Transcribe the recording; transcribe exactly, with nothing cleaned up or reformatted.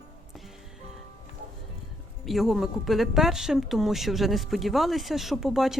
Його ми купили першим, тому що вже не сподівалися, що побачимо.